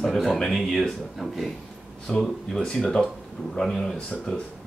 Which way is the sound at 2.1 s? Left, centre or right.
Centre.